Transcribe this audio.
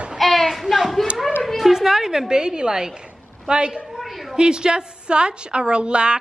And no, he'd rather be He's not even baby-like. Like, he's just such a relaxed.